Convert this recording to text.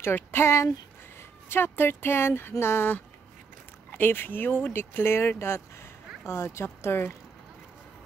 Chapter 10 na if you declare that chapter.